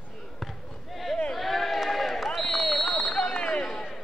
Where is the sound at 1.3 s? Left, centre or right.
Centre.